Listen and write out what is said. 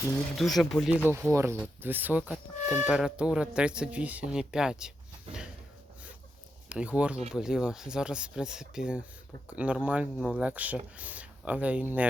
Мені дуже боліло горло. Висока температура 38,5. І горло боліло. Зараз, в принципі, нормально, легше, але й не.